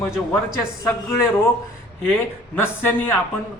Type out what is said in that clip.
म्हणजे वरचे सगळे रोग हे नस्यानी आपण.